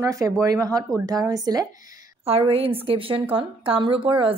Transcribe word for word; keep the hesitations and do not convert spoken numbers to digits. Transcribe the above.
ফেব্ৰুৱাৰী মাহত উদ্ধাৰ হৈছিলে আৰু এই ইনস্ক্ৰিপশ্যনখন কামৰূপৰ।